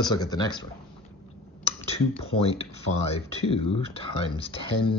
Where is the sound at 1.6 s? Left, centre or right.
Centre.